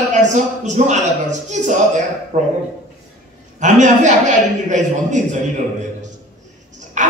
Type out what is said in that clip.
Card छ, उसको पनि आधार कार्ड छ, के छ त्यहाँ प्रब्लम? हामी आफै आफै आइडेन्टिटी क्राइसिस भनिदिन्छ लिडरहरू। हेर्नुहोस्।